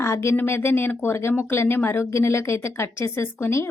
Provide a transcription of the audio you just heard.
ఆ గిన్నె మీదే నేను కూరగాయ ముక్కలన్నీ మరో గిన్నెలోకి అయితే కట్ చేసేసుకుని.